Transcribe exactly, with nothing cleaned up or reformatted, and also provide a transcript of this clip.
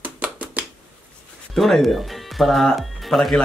Tengo una idea. Para, para que la